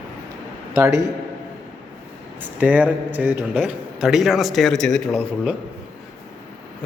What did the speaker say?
തടി സ്റ്റെയർ ചെയ്തിട്ടുണ്ട്. തടിയിലാണ് സ്റ്റെയർ ചെയ്തിട്ടുള്ളത് ഫുള്ള്.